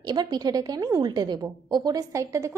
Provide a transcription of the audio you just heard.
এবার পিঠেটাকে আমি উল্টে দেবো। ওপরের সাইডটা দেখুন।